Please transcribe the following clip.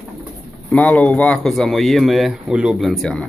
Мало увагу за моїми улюбленцями.